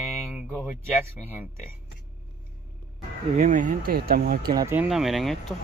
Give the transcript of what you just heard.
En GoJax, mi gente. Y bien, mi gente, estamos aquí en la tienda. Miren esto.